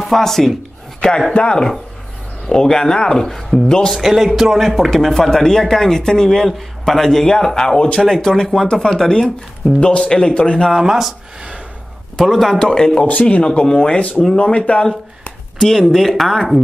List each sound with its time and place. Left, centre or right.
0.0 s speech: centre
1.3 s a man's voice: left
3.3 s speech: centre
3.6 s speech: centre
3.9 s a man's voice: centre; by 10.7 s left
10.8 s a man's voice: centre
12.2 s speech: centre
13.0 s speech: left
13.6 s a man's voice: centre
13.9 s speech: left
14.2 s speech: centre
14.5 s speech: left
15.6 s speech: centre